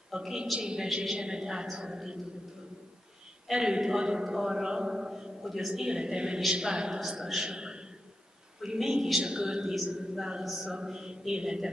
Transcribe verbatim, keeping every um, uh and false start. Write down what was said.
A kétségbeesésemet átfordította. Erőt adott arra, hogy az életemen is változtassak, hogy mégis a költészetet válasszam életem.